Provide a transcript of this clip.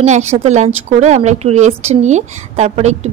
একসাথে লাঞ্চ করে আমরা একটু রেস্ট নিয়ে তারপরে একটু।